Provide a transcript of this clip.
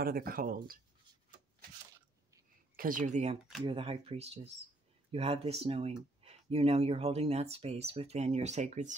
Out of the cold. Because you're the high priestess. You have this knowing. You know you're holding that space within your sacred.